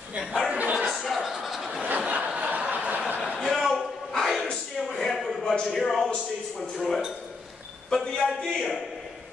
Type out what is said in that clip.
I don't even know where to start. You know, I understand what happened with the budget here. All the states went through it. But the idea